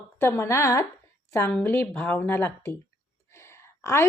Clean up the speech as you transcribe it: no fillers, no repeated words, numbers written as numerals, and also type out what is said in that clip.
फक्त मनात चांगली भावना लागते.